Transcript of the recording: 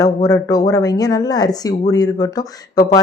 ஊறட்டும், ஊற வைங்க. நல்லா அரிசி ஊறி இருக்கட்டும். இப்போ.